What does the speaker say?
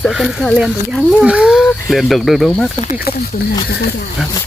เจอกันค่ะเรียนตัวยังอยู่ เรียนดกดกดกมากครับพี่ครับ ส่วนใหญ่ก็บ่อยาก